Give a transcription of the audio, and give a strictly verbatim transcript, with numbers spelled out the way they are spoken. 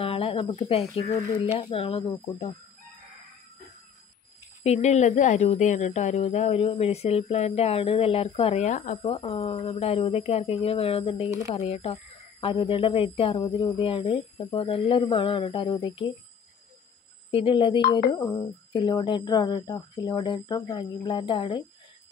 നാളെ നമുക്ക് പാക്കിംഗ് ഒന്നുമില്ല, നാളെ നോക്കൂട്ടോ. പിന്നെ ഉള്ളത് അരൂതയാണ് കേട്ടോ. അരൂത ഒരു മെഡിസിനൽ പ്ലാന്റ് ആണ് എന്ന് എല്ലാവർക്കും അറിയാം. അപ്പോൾ നമ്മുടെ അരൂതയ്ക്ക് ആർക്കെങ്കിലും വേണമെന്നുണ്ടെങ്കിൽ പറയാം കേട്ടോ. അരൂതയുടെ റേറ്റ് അറുപത് രൂപയാണ്. അപ്പോൾ നല്ലൊരു മണമാണ് കേട്ടോ അരൂതയ്ക്ക്. പിന്നെ ഉള്ളത് ഈ ഒരു ഫിലോഡെൻഡ്രോ ആണ് കേട്ടോ. ഫിലോഡെൻഡ്രോം ഹാങ്ങിങ് പ്ലാന്റ് ആണ്.